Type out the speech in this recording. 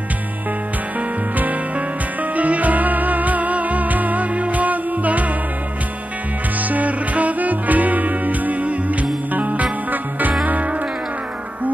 Diario andar cerca de ti.